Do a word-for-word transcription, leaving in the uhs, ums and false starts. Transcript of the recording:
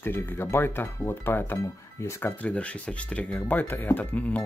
гигабайта. Вот поэтому есть картридер шестьдесят четыре гигабайта, и этот.